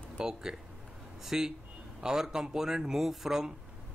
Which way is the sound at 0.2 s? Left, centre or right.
Centre.